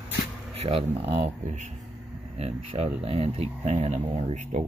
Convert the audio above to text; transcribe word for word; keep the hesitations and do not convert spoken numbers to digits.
Shot of my office and shot of the antique pan I'm gonna restore.